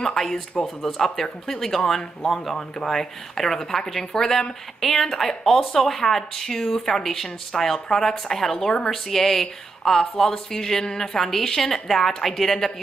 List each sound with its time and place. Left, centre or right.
0.0 s a woman's voice: centre